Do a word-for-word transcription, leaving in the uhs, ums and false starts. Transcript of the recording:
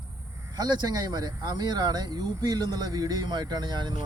Hello ചങ്ങായിമാരെ, അമീറാണ്. U പിയിൽ നിന്നുള്ള വീഡിയോയുമായിട്ടാണ് ഞാനിന്ന്.